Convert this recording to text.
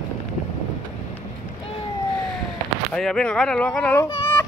Ahí, venga, agárralo, agárralo.